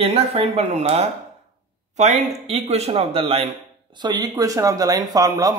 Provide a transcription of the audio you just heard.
என்ன find பண்ணணும்னா, find equation of the line. So equation of the line formula.